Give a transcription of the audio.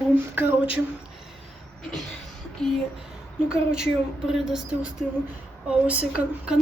Короче. І, ну, короче, передасте Устиму. А ось.